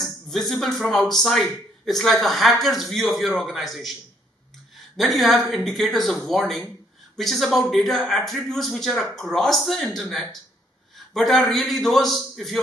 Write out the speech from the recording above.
Visible from outside. It's like a hacker's view of your organization. Then you have indicators of warning, which is about data attributes which are across the internet, but are really those, if you